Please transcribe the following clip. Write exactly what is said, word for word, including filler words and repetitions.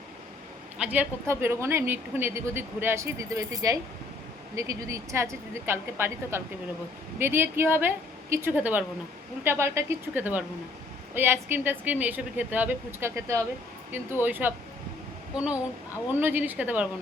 আজকে আর কোথাও বেরোবো না, এমনি একটুখানি এদিক ওদিক ঘুরে আসি, দিদি বাড়িতে যাই, দেখি যদি ইচ্ছা আছে, যদি কালকে পারি তো কালকে বেরোবো। বেরিয়ে কী হবে, কিচ্ছু খেতে পারবো না, উল্টা পাল্টা কিচ্ছু খেতে পারবো না। ওই আইসক্রিম টাইসক্রিম এইসবই খেতে হবে, ফুচকা খেতে হবে, কিন্তু ওই সব কোনো অন্য জিনিস খেতে পারবো না।